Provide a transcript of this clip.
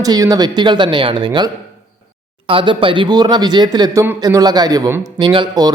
ചെയ്യുന്ന വ്യക്തികൾ തന്നെയാണ് നിങ്ങൾ. അത് പരിപൂർണ വിജയത്തിലെത്തും എന്നുള്ള കാര്യവും നിങ്ങൾ.